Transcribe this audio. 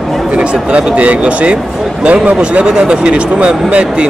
Την 64 έκδοση. Μπορούμε, όπως βλέπετε, να το χειριστούμε με την